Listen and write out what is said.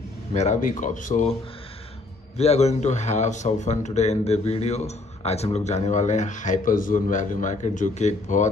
मेरा week off. So we are going to have some fun today in the video. आज हम लोग जाने वाले हैं hyper zone value market, जो कि एक बहुत